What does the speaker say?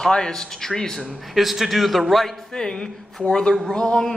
Highest treason is to do the right thing for the wrong.